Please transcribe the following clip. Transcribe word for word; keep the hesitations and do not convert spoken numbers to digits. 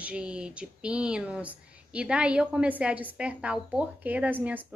De, de pinos. E daí eu comecei a despertar o porquê das minhas